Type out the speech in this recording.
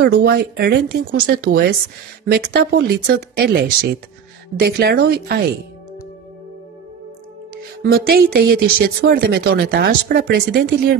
Ruajë rendin kushtetues me këta policët e leshit, deklaroi ai. Më tej tejet i shqetësuar dhe me tone të ashpra, presidenti Ilir.